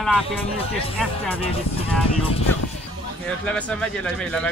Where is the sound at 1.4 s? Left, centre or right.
Centre.